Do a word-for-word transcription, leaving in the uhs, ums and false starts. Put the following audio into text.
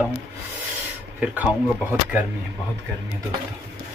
हूँ, फिर खाऊंगा। बहुत गर्मी है, बहुत गर्मी है दोस्तों।